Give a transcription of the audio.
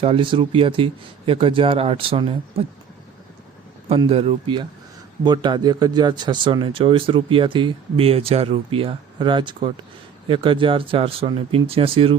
40 રૂપિયાથી 1815 રૂપિયા. બોટાદ 1624 રૂપિયાથી 2000 રૂપિયા. રાજકોટ 1485.